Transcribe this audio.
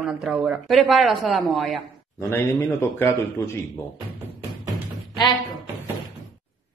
Un'altra ora. Prepara la salamoia. Non hai nemmeno toccato il tuo cibo. Ecco.